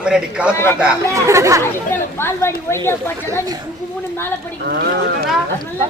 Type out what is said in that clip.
கலப்பு கட்ட. பால்வாடி ஒய்யா படிச்சாதான் நீ குங்குமூனு மேல படிக்க முடியும். அதனால.